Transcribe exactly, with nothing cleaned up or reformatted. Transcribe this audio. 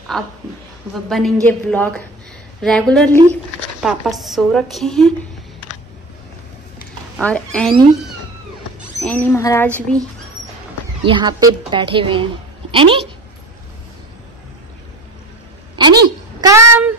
अब बनेंगे vlog regularly. पापा सो रखे हैं और एनी एनी महाराज भी यहाँ पे बैठे हुए हैं। Any any come.